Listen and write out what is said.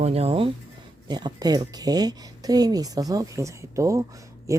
원형, 네, 앞에 이렇게 트임이 있어서 굉장히 또